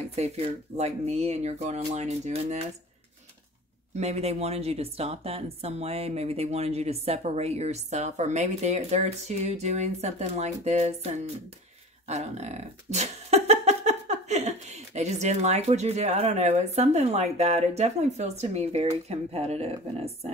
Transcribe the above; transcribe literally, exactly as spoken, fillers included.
Say if you're like me and you're going online and doing this, maybe they wanted you to stop that in some way. Maybe they wanted you to separate yourself, or maybe they're, they're too doing something like this, and I don't know. They just didn't like what you did. I don't know. It's something like that. It definitely feels to me very competitive in a sense.